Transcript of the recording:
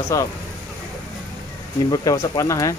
Asap. Ni bukan masak panah eh.